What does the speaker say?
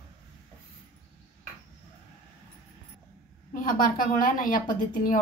मी हा बारका गोळा आहे ना या पद्धतीने.